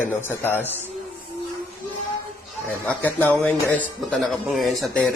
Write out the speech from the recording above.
Ano, sa taas. Ayan, akyat na ako ngayon guys. Punta na kami ngayon sa terrace.